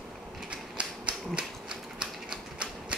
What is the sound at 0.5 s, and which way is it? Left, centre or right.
Typewriter, centre.